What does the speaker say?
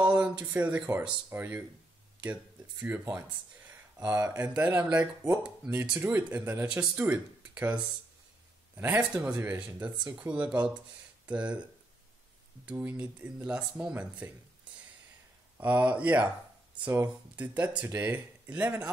And you fail the course, or you get fewer points. And then I'm like, whoop, need to do it. And then I just do it because then I have the motivation. That's so cool about the doing it in the last moment thing. Yeah, so did that today. 11